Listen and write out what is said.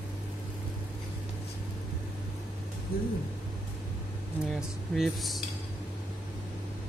Yes, ribs.